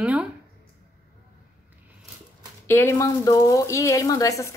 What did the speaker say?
Ele mandou essas